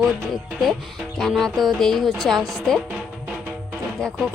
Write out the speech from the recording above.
দেখতে কেন এত দেরি হচ্ছে আসতে। তো দেখো।